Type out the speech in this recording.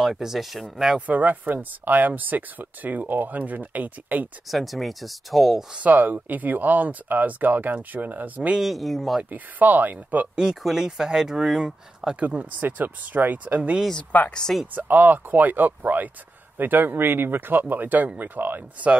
My position. Now, for reference, I am 6'2" or 188 centimeters tall, so if you aren't as gargantuan as me, you might be fine. But equally for headroom, I couldn't sit up straight, and these back seats are quite upright. They don't really recline, well, they don't recline. So